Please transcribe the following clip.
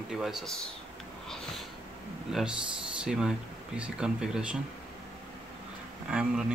Devices. Let's see my PC configuration. I am running.